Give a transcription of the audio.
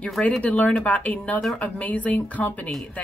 You're ready to learn about another amazing company that